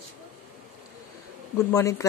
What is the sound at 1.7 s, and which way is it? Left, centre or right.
Speech, centre.